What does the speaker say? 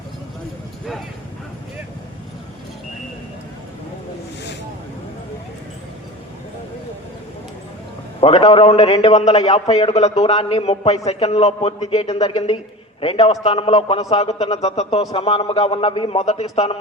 ఒకటవ రౌండ్ 250 అడుగుల దూరాన్ని 30 సెకండ్లో పూర్తి చేయడం జరిగింది. రెండవ స్థానంలో కొనసాగుతున్న జతతో సమానముగా ఉన్నవి. మొదటి స్థానం.